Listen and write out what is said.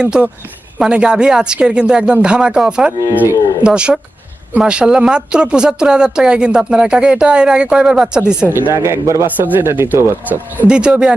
কিন্তু মানে গাভী আজকের কিন্তু একদম ধামাকা অফার। জি। দর্শক মার্শাল্লাহ মাত্র 75,000 টাকায় কিন্তু আপনারা কাকে এটা এর আগে কয়বার বাচ্চা দিছে? এটা আগে একবার বাচ্চা দিয়েছে, এটা দ্বিতীয় বাচ্চা। দ্বিতীয় বিয়ান।